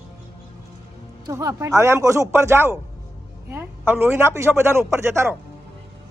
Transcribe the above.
તો હવે એમ કહું છું, ઉપર જાઓ. હે? હવે લોહી ના પીશો બધાનું, ઉપર જતા રહો.